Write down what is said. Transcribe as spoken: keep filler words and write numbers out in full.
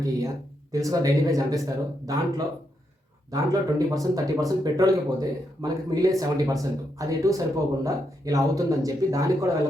తెలుసుగా daily wage ఎంత ఇస్తారు, దాంట్లో దాంట్లో twenty percent thirty percent పెట్రోల్కి పోతే మనకి మిగిలే సెవెంటీ పర్సెంట్ అది ఎటు సరిపోకుండా ఇలా అవుతుందని చెప్పి దానికి కూడా.